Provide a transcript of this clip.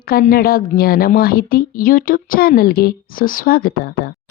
ಕನ್ನಡ ಜ್ಞಾನ ಮಾಹಿತಿ ಯೂಟ್ಯೂಬ್ ಚಾನಲ್ಗೆ ಸುಸ್ವಾಗತ.